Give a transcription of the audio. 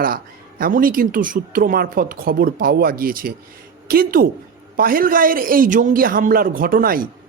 এমনই কিন্তু সূত্র মারফত খবর পাওয়া গিয়েছে। কিন্তু পাহেলগাঁয়ের এই জঙ্গি হামলার ঘটনায়